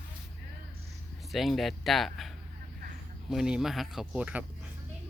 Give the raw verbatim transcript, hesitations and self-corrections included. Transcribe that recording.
แสงแดดจ้า มือนี้มาหักข้าวโพดครับ